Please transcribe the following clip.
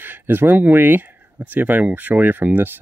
Is when we, let's see if I can show you from this